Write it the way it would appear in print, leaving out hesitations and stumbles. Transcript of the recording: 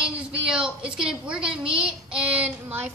In this video, we're gonna meet and my.